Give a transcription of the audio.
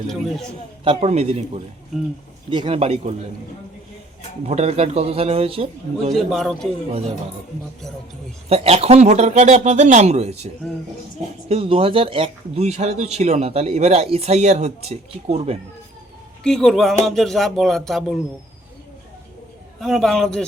চলে এসেছি। তারপর মেদিনীপুরে। হুম। দিয়ে এখানে বাড়ি করলেন। ভোটার কার্ড কত সালে হয়েছে? ওই যে 12-তে। 2012। বা 13-তে হয়েছে। তা এখন ভোটার কার্ডে আপনাদের নাম রয়েছে, কিন্তু 2001-2 সালে তো ছিল না। তাহলে এবারে এসআইআর হচ্ছে, কি করবেন? কি করবো, আমাদের যা বলা তা বলবো। আমরা বাংলাদেশ।